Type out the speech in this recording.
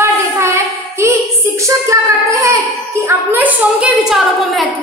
देखा है कि शिक्षक क्या करते हैं कि अपने स्वयं के विचारों को महत्व।